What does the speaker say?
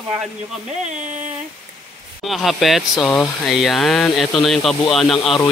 Samahan niyo kami! Mga kapets, oh, ayan, eto na yung kabuuan ng.